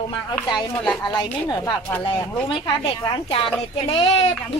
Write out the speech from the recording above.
มาเอาใจหมดละอะไรไม่เหนือบากกว่าแรงรู้ไหมคะ เด็กล้างจานเนี่ยเจเล็ก